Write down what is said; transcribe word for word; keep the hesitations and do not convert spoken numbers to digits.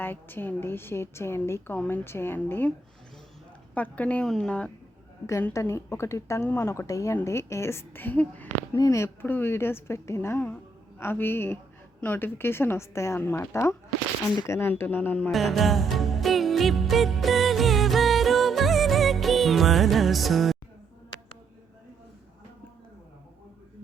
Like చేయండి, share చేయండి, comment చేయండి. పక్కనే ఉన్న గంటని ఒకటి టంగ్ మన ఒకటి వేయండి. వేస్తే నేను ఎప్పుడు వీడియోస్ పెట్టినా అవి నోటిఫికేషన్ వస్తాయి అన్నమాట. అందుకని అంటున్నాను అనమాట. పెళ్లి పెద్దలెవరు మనకి? మనసు.